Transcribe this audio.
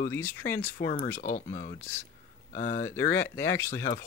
These Transformers Altmodes, they actually have